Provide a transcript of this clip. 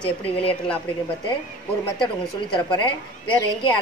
எப்படி வெளியேற்றலாம் அப்படிங்கிற பற்றி ஒரு மெத்தட் உங்களுக்கு சொல்லித் தரப்போகிறேன். வேறு எங்கேயும்.